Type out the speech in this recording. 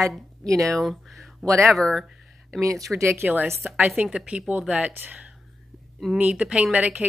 You know, whatever. I mean, it's ridiculous. I think the people that need the pain medication